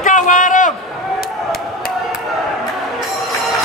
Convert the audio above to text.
Go, Adam!